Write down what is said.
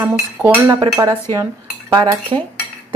Vamos con la preparación para que